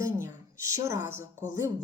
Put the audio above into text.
Щоразу, коли